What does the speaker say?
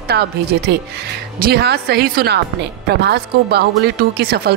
भेजे थे। जी हाँ, सही सुना आपने, प्रभास को बाहुबली 2 की सफलता।